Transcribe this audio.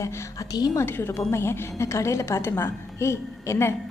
அதே மாதிரி ஒரு பொம்மையை நான் கடையில் பார்த்தேம்மா. ஏய் என்ன?